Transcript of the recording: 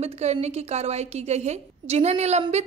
करने की कार्रवाई की गई है। जिन्हें निलंबित।